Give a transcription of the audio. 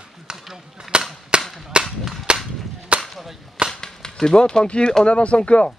C'est bon, tranquille, on avance encore.